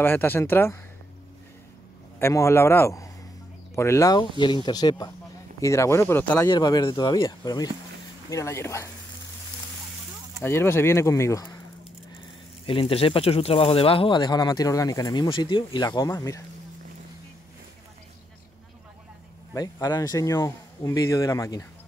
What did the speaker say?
La vegeta central hemos labrado por el lado y el intercepa. Y dirá, bueno, pero está la hierba verde todavía. Pero mira, mira la hierba. La hierba se viene conmigo. El intercepa ha hecho su trabajo debajo, ha dejado la materia orgánica en el mismo sitio y las gomas, mira. ¿Veis? Ahora os enseño un vídeo de la máquina.